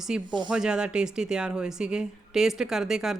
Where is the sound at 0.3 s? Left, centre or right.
Centre.